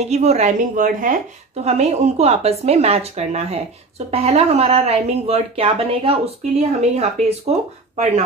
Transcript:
कि वो rhyming word है, तो हमें उनको आपस में मैच करना है। सो पहला हमारा राइमिंग वर्ड क्या बनेगा, उसके लिए हमें यहाँ पे इसको पढ़ना।